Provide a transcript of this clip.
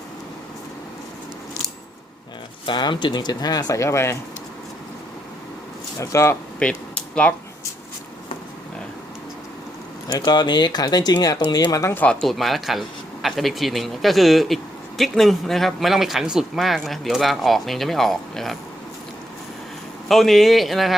3.175 ใส่เข้าไป แล้วก็ปิดล็อก แล้วก็นี้ขันจริงๆอ่ะตรงนี้มันต้องถอดตูดมาแล้วขันอัดกันอีกทีหนึ่งก็คืออีกกิ๊กหนึ่งนะครับ ไม่ต้องไปขันสุดมากนะ เดี๋ยวเราออกเนี่ยจะไม่ออกนะครับ เท่านี้นะครับ